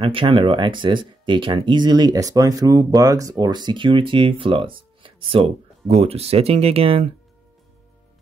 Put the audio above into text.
And camera access, they can easily spy through bugs or security flaws. So go to setting again.